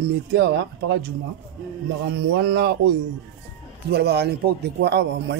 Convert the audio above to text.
Limete awa apaka Juma, makambo wana oyo balobaka n'importe quoi awa.